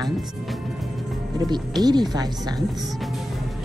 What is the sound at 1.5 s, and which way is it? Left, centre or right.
Speech, centre.